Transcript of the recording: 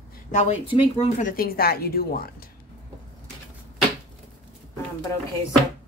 That way, to make room for the things that you do want. But okay, so.